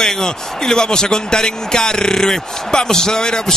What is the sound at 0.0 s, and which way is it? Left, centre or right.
Speech, left.